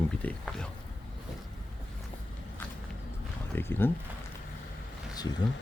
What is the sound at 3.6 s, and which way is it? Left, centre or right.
Speech, centre.